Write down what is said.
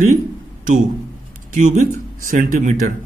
32 cubic centimetre.